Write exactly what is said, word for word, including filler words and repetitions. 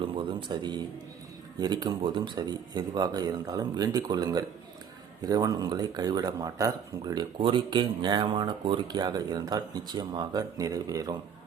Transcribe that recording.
போதும் சரி, எரிக்கும் போதும் சரி, எதுவாக இருந்தாலும் வேண்டிக் கொள்ளுங்கள். இறைவன் உங்களை கைவிட மாட்டார். உங்களுடைய கோரிக்கை நியாயமான கோரிக்கையாக இருந்தால் நிச்சயமாக நிறைவேறும்.